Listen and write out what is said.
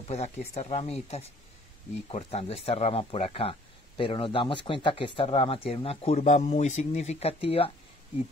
Pues aquí estas ramitas y cortando esta rama por acá, pero nos damos cuenta que esta rama tiene una curva muy significativa y